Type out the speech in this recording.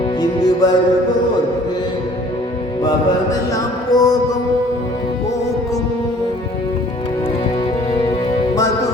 இங்கு வருவோர்க்கு பவமெல்லாம் போகும் போக்கும். மது.